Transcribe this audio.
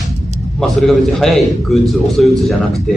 まあ、それが別に早いく打つ、遅い打つじゃなくて、